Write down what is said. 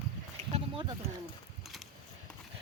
Tamam, orada dur oğlum.